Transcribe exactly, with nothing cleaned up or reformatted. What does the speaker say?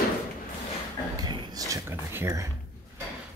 Okay, let's check under here.